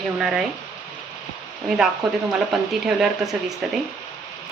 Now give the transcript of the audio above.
ठेवणार आहे. मी दाखवते तुम्हाला पंती ठेवल्यावर कसं दिसतं ते.